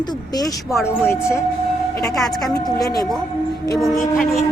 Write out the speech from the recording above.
কিন্তু বেশ বড় হয়েছে, এটাকে আজকে আমি তুলে নেব। এবং এখানে